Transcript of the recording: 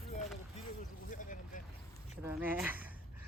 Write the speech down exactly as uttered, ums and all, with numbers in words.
해야 되고 비료도 주고 해야 되는데. 그러네.